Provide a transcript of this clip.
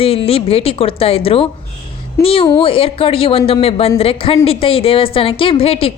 ಇಲ್ಲಿ ಭೇಟಿ ಕೊಡ್ತಾ ಇದ್ರು. ನೀವು ಏರ್ಕಾಡಿಗೆ ಒಂದೊಮ್ಮೆ ಬಂದರೆ ಖಂಡಿತ ಈ ದೇವಸ್ಥಾನಕ್ಕೆ ಭೇಟಿ.